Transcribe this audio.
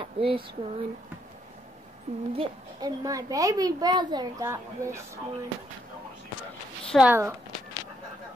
This one. And my baby brother got this one. So.